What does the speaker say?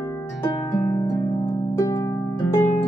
(no speech)